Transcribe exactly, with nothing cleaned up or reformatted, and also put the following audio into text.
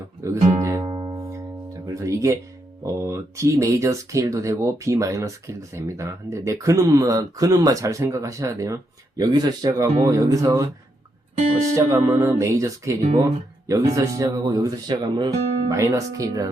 여기서 이제 자, 그래서 이게 어, D major scale도 되고 B minor scale도 됩니다. 근데 내 근음만 근음만 잘 생각하셔야 돼요. 여기서 시작하고 여기서 어, 시작하면은 major scale이고 여기서 시작하고 여기서 시작하면 minor scale이라는.